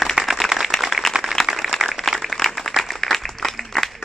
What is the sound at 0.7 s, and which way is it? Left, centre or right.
Applause, centre.